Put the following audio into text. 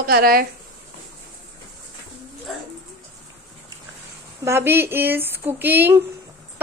पका रहा है। भाभी is cooking.